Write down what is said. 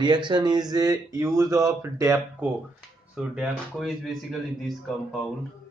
Reaction is a use of DABCO. So DABCO is basically this compound.